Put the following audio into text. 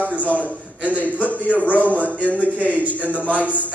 On it, and they put the aroma in the cage, and the mice